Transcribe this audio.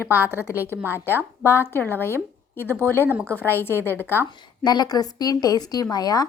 പാത്രത്തിലേക്ക് മാറ്റാം. ബാക്കിയുള്ളവയും ഇതുപോലെ നമുക്ക് ഫ്രൈ ചെയ്തെടുക്കാം. നല്ല ക്രിസ്പിയും ടേസ്റ്റിയുമായ